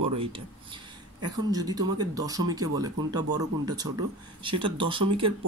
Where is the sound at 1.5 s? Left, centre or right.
Centre.